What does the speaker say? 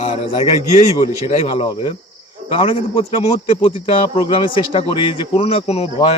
জায়গায় গিয়েই বলি, সেটাই ভালো হবে। তো আমরা কিন্তু প্রতিটা মুহূর্তে প্রতিটা প্রোগ্রামে চেষ্টা করি যে কোনো না কোনো ভয়।